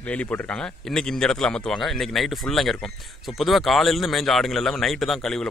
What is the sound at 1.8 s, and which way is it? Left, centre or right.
Speech, centre.